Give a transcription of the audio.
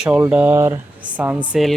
Shoulder, Sunsilk.